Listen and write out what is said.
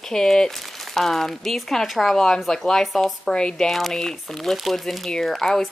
Kit, these kind of travel items like Lysol spray, Downy, some liquids in here. I always